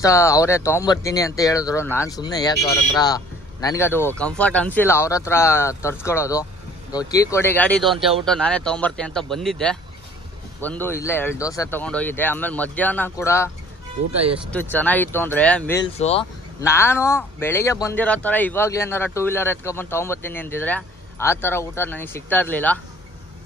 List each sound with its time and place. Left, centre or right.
0.0 s speech: centre
3.6 s speech: centre
14.3 s speech: centre
16.0 s speech: left
16.6 s speech: centre